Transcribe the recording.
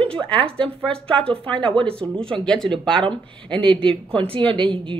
You ask them first, try to find out what the solution, get to the bottom, and if they continue, then you